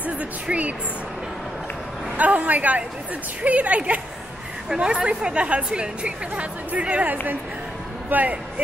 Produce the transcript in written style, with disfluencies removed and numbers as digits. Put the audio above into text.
This is a treat. Oh my god, it's a treat, I guess. Mostly for the husband. Treat for the husband. Treat for the husband. But